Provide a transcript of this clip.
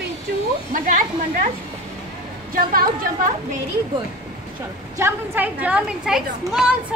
2. Manraj, Manraj. Jump out, jump out. Very good. Chalo. Jump inside, jump inside. Small.